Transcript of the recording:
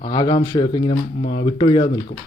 ആകാംക്ഷയൊക്കെ ഇങ്ങനെ വിട്ടൊഴിയാതെ നിൽക്കും.